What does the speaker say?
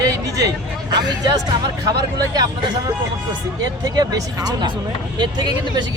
নিজেই আমি জাস্ট আমার খাবারগুলোকে আপনাদের সামনে প্রমোট করছি, এর থেকে বেশি কিছু না, এর থেকে কিন্তু বেশি।